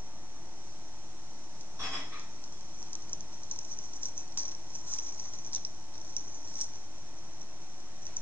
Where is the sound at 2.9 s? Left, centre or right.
Left.